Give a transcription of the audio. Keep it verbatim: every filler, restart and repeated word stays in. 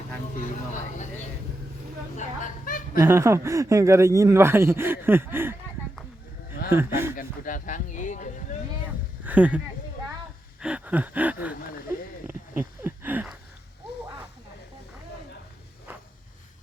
ทางสีมาไว้เด้ อ้าวก็ได้ยินไว้ มาปันกันพุทธทั้งอีก ซื้อมาเลยเด้ อู้อ้าวขนาด